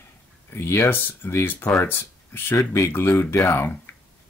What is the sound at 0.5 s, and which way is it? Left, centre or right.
Speech, left.